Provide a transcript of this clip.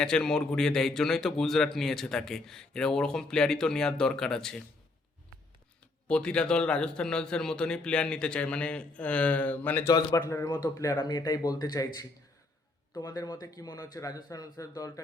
ম্যাচের মোড় ঘুরিয়ে দেয়। এর জন্যই তো গুজরাট নিয়েছে তাকে। এরা ওরকম প্লেয়ারই তো নেওয়ার দরকার আছে। প্রতিটা দল রাজস্থান রয়্যালসের মতনই প্লেয়ার নিতে চায়, মানে মানে জস বাটলারের মতো প্লেয়ার, আমি এটাই বলতে চাইছি। তোমাদের মতে কী মনে হচ্ছে রাজস্থান রয়্যালসের দলটা?